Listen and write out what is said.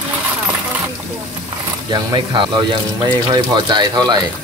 ไม่ขาวเท่าที่ควร ยังไม่ขาวเรายังไม่ค่อยพอใจเท่าไหร่